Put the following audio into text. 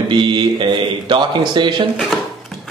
To be a docking station.